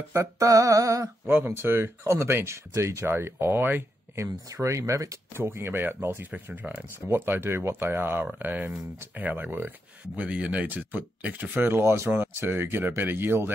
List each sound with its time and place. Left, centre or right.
0.1 s a sound: right
1.2 s speech: right
4.2 s a sound: right
5.3 s speech: right
7.1 s speech: right
10.1 s speech: centre; by 13.5 s right